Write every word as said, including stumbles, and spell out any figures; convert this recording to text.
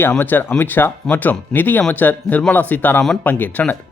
அமைச்சர் அமித்ஷா மற்றும் நிதியமைச்சர் நிர்மலா சீதாராமன் பங்கேற்றனர்.